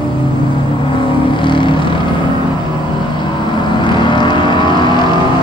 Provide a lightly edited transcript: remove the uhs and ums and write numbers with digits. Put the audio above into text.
(no speech)